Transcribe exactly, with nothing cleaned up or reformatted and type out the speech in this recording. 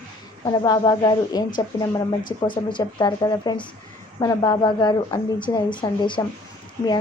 మన బాబా గారు ఏం చెప్పినా మన మంచి కోసమే చెప్తారు కదా ఫ్రెండ్స్. మన బాబా గారు అందించిన ఈ సందేశం మీ.